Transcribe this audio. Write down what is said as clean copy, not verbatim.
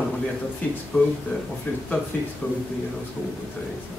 Och letat fixpunkter och flyttat fixpunkter genom skog och terräng.